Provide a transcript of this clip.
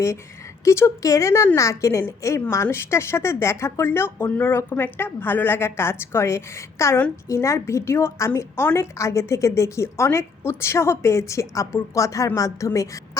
কিছু কেনেন আর না কেনেন, এই মানুষটার সাথে দেখা করলেও অন্যরকম একটা ভালো লাগা কাজ করে। কারণ ইনার ভিডিও আমি অনেক আগে থেকে দেখি, অনেক উৎসাহ পেয়েছি আপুর কথার মাধ্যমে।